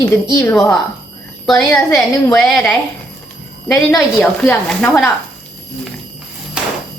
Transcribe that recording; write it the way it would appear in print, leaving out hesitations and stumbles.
กินจนอิ่มเลยบ่พ่อ ตอนนี้ละ 100,000 บ่ได้ ได้นิดหน่อยเดียวเครื่องนะเนาะพ่อเนาะ